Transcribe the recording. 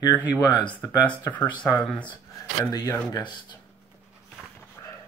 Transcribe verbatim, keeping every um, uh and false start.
Here he was, the best of her sons and the youngest.